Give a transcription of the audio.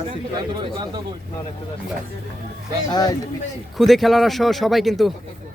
খুদে খেলারা সহ সবাই কিন্তু।